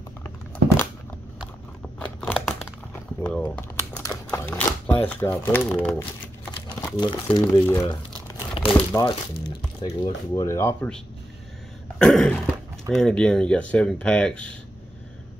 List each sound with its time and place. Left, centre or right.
0.2 s a sound: centre
1.4 s horse: centre
2.1 s crumpling: centre
3.2 s a sound: centre
6.8 s speech: centre
8.3 s crumpling: centre
8.7 s speech: centre
12.0 s speech: centre